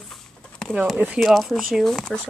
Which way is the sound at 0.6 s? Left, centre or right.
Centre.